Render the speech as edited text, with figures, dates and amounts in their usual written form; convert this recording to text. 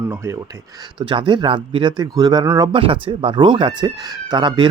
হয়ে ওঠে। তো যাদের রাত বিরাতে ঘুরে বেড়ানোর অভ্যাস আছে বা রোগ আছে, তারা বের।